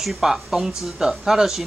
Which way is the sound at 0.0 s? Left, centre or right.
Centre.